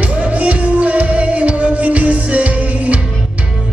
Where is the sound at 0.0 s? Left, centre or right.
Right.